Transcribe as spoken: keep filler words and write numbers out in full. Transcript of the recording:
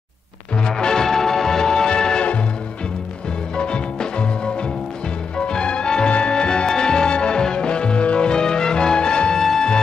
(no speech)